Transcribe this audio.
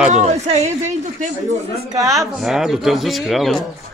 Não, isso aí vem do tempo dos escravos. Ah, do tempo dos escravos, né?